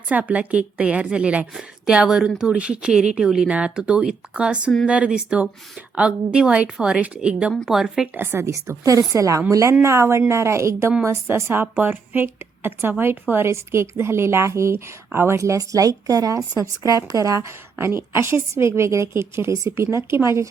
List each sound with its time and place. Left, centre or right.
0.1 s a woman's voice: right; by 8.0 s centre
8.2 s a woman's voice: right
8.4 s a woman's voice: right
9.8 s a woman's voice: right
15.4 s speech: right
17.7 s a woman's voice: right